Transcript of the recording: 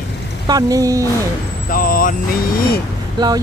ตอนนี้ ตอนนี้ เรา